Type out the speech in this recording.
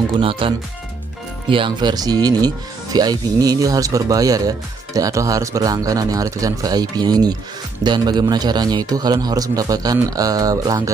Menggunakan yang versi ini VIP ini harus berbayar ya, dan atau harus berlangganan yang ada tulisan VIP nya ini. Dan bagaimana caranya itu, kalian harus mendapatkan langganan.